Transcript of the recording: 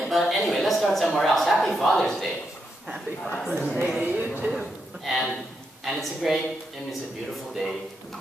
But anyway, let's start somewhere else. Happy Father's Day. Happy Father's Day to you too. And it's a great, I mean, it's a beautiful day.